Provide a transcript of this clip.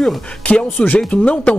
Que é um sujeito não tão